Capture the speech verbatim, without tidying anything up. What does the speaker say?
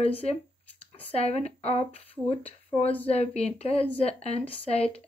Saving up food for the winter, the ant said.